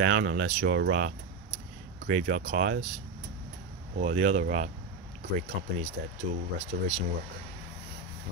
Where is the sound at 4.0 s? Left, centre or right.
Right.